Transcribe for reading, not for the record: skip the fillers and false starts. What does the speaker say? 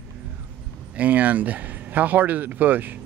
And how hard is it to push?